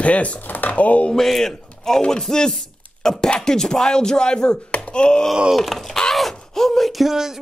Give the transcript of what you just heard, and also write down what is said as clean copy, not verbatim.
Pissed. Oh man. Oh, what's this? A package pile driver. Oh, ah, oh my gosh.